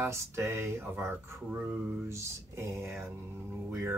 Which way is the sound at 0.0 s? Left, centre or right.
Right.